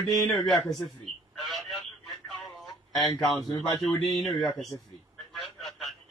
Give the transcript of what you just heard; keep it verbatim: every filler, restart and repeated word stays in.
Din ne baabi akasa firi. Ɛnka nso, mepakyɛ wo din ne baabi akasa firi.